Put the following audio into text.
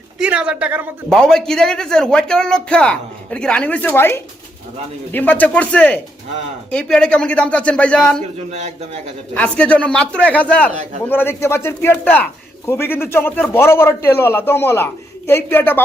3000 টাকার মধ্যে। বাবু ভাই, কি দেখেছেন? হোয়াইট কালার লক্ষা, এটা কি রানিং হয়েছে ভাই? রানিং। ডিম বাচ্চা করছে? হ্যাঁ। এই পেয়ারে কেমন কি দাম চাচ্ছেন ভাইজান? আজকের জন্য একদম 1000 টাকা। আজকের জন্য মাত্র 1000। বন্ধুরা দেখতে পাচ্ছেন পেয়ারটা খুবই কিন্তু চমৎকার, বড় বড় টেলওয়ালা, দমওয়ালা এই পেয়ারটা।